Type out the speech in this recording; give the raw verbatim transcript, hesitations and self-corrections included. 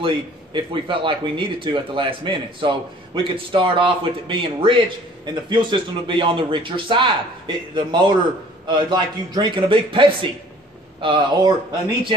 If we felt like we needed to at the last minute. So we could start off with it being rich, and the fuel system would be on the richer side. It, the motor, uh, like you drinking a big Pepsi uh, or an each.